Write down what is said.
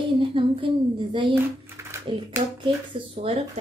ان إحنا ممكن نزين ال cupcakes الصغيرة.